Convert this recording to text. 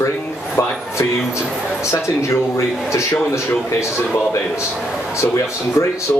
Bring back for you to set in jewellery to show in the showcases in Barbados. So we have some great.